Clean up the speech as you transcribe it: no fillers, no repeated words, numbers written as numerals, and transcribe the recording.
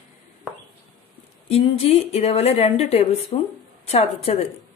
ഇഞ്ചി ഇതേപോലെ 2 table spoon ചതച്ചത്.